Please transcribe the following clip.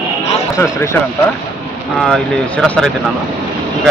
ಹೆಸರು ಶ್ರೀಶೈಲ್ ಅಂತ. ಇಲ್ಲಿ ಶಿರಸ್ತರ ಇದ್ದೀನಿ ನಾನು ಈಗ.